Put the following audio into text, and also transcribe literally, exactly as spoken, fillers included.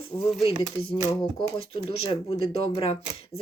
Ви вийдете з нього. У когось тут дуже буде добра.